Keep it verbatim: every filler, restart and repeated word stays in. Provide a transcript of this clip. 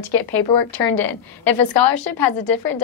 To get paperwork turned in. If a scholarship has a different